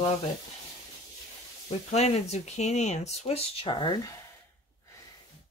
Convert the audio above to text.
Love it. We planted zucchini and Swiss chard.